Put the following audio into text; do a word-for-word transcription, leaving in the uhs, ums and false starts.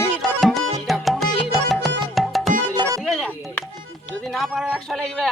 এইরকম, এইরকম, এইরকম। ঠিক আছে? যদি না পারো একশো লাগবে।